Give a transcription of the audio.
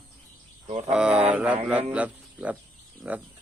ตัวทำงาน รับ หาเงิน รับรับรับ